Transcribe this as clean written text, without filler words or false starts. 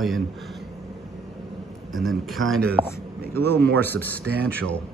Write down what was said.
And then kind of make it a little more substantial.